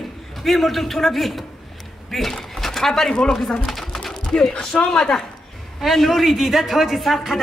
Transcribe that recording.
بی مردم تو بی بی خبری بالا بزن. بیا خوش آمده. نوری دیده تاج سر.